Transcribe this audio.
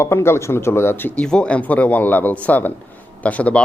Weapon কালেকশনে চলে যাচ্ছি। Evo M4A1 level 7, তার সাথে।